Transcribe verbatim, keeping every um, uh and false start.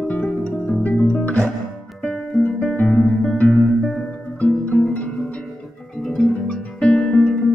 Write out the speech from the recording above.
(no speech)